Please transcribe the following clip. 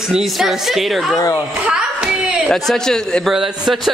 Sneeze for a skater girl. Happened. That's such a, bro, that's such a